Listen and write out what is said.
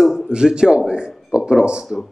Życiowych po prostu.